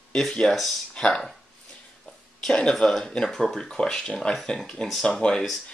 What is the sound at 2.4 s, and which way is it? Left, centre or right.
Speech, centre.